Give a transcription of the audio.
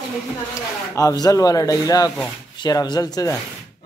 افضل والا ډایلاګ شیر افضل څه ده؟